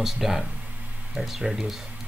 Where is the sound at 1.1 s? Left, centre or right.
Centre.